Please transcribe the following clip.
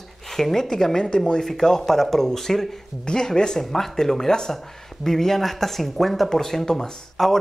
Genéticamente modificados para producir 10 veces más telomerasa, vivían hasta 50% más. Ahora,